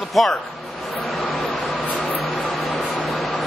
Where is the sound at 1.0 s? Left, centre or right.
Centre.